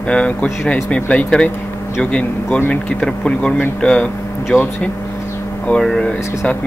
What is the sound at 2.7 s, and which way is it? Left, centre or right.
Speech, centre.